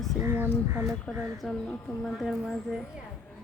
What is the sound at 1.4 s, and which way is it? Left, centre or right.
Speech, centre.